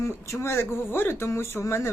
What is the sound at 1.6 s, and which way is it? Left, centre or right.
Speech, left.